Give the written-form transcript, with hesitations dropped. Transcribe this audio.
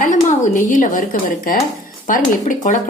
கடலை மாவு நெய்யில வறுக்க வறுக்க பாருங்க எப்படி கொல.